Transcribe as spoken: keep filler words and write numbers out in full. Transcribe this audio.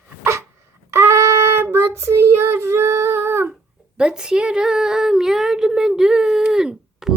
Ah, aa, batıyorum. Batıyorum. Yardım edin.